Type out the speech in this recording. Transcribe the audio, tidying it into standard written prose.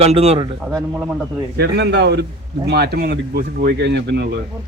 കണ്ടെന്ന് പറഞ്ഞിട്ട്. അത് അനുമോളെ മണ്ടത്തിലായിരിക്കും. ചേട്ടൻ എന്താ ഒരു മാറ്റം വന്ന ബിഗ് ബോസിൽ പോയി കഴിഞ്ഞാൽ പിന്നുള്ളത്?